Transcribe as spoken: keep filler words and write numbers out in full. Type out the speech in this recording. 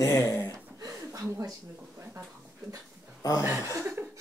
네. 광고하시는 건가요? 아, 광고 끝났구나. 아.